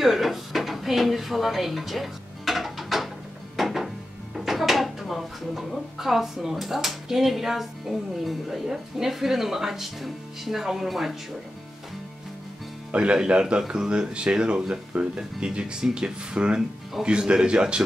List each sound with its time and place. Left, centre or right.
0.0 s drawer open or close: centre
3.5 s music: centre
4.5 s a sound: centre
5.9 s speech: centre
12.9 s speech: centre